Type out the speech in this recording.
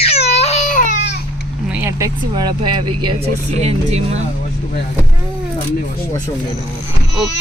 અહીંયા ટેક્સી વાળા ભાઈ આવી ગયા છે સીએનજીમાં. વોશરૂમ. ઓકે.